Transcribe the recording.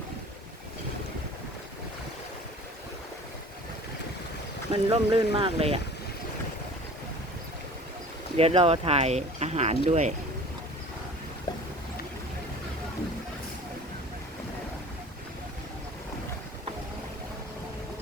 มันร่มรื่นมากเลยอะ่ะ เดี๋ยวเราถ่ายอาหารด้วย